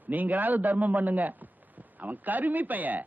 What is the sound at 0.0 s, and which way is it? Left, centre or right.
A man's voice, right.